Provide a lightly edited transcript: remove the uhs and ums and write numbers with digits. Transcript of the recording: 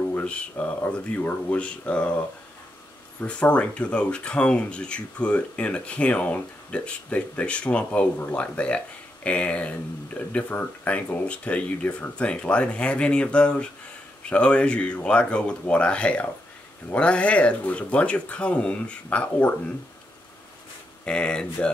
Was, or the viewer was referring to those cones that you put in a kiln that they slump over like that, and different angles tell you different things. Well, I didn't have any of those, so as usual, I go with what I have. And what I had was a bunch of cones by Orton, and